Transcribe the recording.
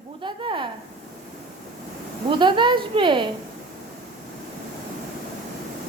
বুদাদা, বুদাদা আসবে।